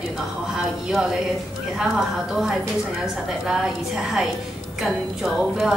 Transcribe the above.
原來學校以外嘅其他學校都係非常有實力啦，而且係更早俾我。